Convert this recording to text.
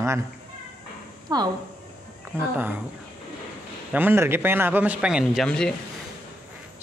Tahu. Kok nggak tahu? Yang bener, dia pengen apa? Mas pengen jam sih.